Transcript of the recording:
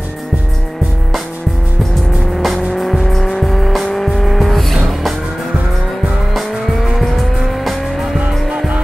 (no speech)